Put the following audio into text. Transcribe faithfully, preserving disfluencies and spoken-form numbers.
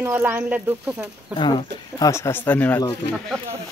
होला, हामीलाई दुःख छ। हस् हस्, धन्यवाद।